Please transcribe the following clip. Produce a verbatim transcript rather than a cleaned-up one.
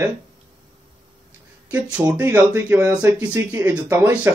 कि छोटी गलती की वजह से किसी की इज्तमाही।